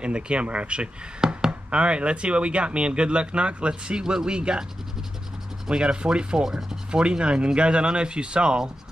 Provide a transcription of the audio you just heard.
In the camera, actually. All right, let's see what we got, man. Good luck, Knock. Let's see what we got. We got a 44, 49. And guys, I don't know if you saw.